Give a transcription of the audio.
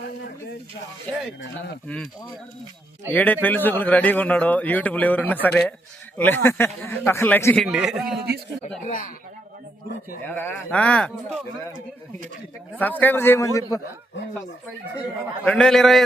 ఏడే పెళ్లి చూపులకు రెడీగా ఉన్నాడు. యూట్యూబ్లో ఎవరున్నా సరే లైక్ చేయండి. సబ్స్క్రైబ్ చేయమని చెప్పు. 2025.